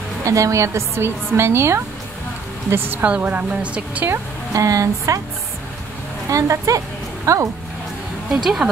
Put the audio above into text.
And then we have the sweets menu. This is probably what I'm going to stick to. And sets. And that's it. Oh, they do have a